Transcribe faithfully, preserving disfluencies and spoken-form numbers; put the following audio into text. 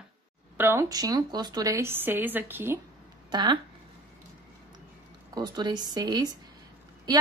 Prontinho, costurei seis aqui, tá? Costurei seis. E